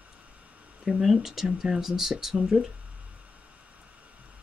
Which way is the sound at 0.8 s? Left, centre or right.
Centre.